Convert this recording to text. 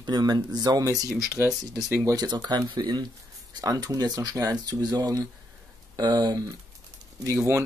Ich bin im Moment saumäßig im Stress, deswegen wollte ich jetzt auch keinem für ihn es antun, jetzt noch schnell eins zu besorgen. Wie gewohnt.